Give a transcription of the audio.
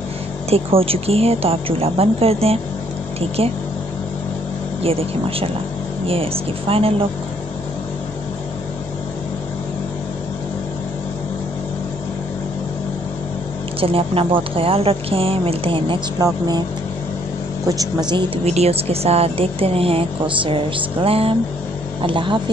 Thick हो चुकी है तो आप चूल्हा बंद कर दें, ठीक है। ये देखें माशाल्लाह, ये है इसकी फाइनल लुक। चलें, अपना बहुत ख्याल रखें, मिलते हैं नेक्स्ट व्लॉग में कुछ मज़ीद वीडियोस के साथ। देखते रहें कौसर्स ग्लैम। अल्लाह हाफ़िज़।